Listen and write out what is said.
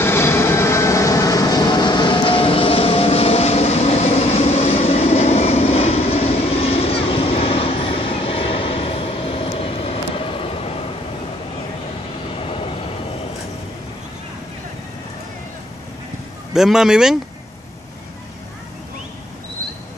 Ven, mami, ven.